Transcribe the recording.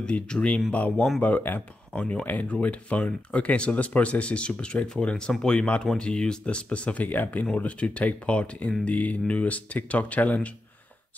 The Dream by Wombo app on your Android phone. Okay, so this process is super straightforward and simple. You might want to use this specific app in order to take part in the newest TikTok challenge.